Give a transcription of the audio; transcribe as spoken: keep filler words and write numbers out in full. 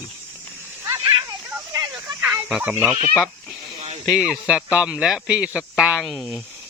มากับน้องปุ๊บปั๊บ พี่สตอมและพี่สตังค์